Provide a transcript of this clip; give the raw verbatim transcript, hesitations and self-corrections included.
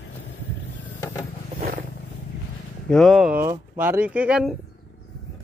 Yo, mari iki kan.